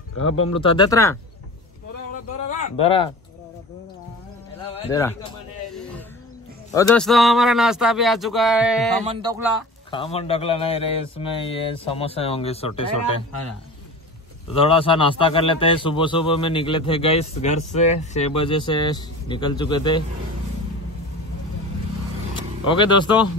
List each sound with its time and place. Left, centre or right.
0.5 s a man's voice: centre
2.8 s a man's voice: centre
4.6 s a sound: centre
6.7 s speech: centre
9.0 s speech: centre
9.8 s a man's voice: centre
14.5 s a man's voice: centre
22.3 s vehicle: centre